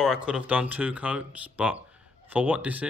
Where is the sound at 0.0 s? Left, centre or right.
Centre.